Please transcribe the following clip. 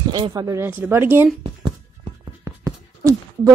And if I go down to the butt again,